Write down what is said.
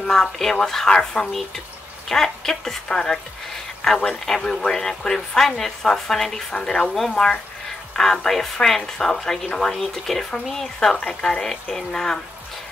Up, it was hard for me to get this product. I went everywhere and I couldn't find it, so I finally found it at Walmart by a friend. So I was like, you know what, you need to get it for me. So I got it, and